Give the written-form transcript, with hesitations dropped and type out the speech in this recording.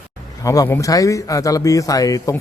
ผมใช้จาระบีใส่ตรง